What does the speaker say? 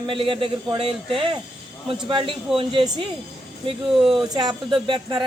MLA గారి దగ్గర కూడా వెళ్తే మున్సిపాలిటీకి ఫోన్ చేసి మీకు చేపలు దొబ్బేస్తున్నారు.